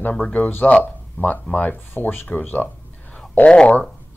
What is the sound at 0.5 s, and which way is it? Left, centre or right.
Speech, left.